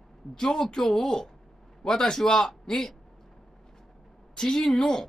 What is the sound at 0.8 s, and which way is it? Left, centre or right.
A man's voice, centre.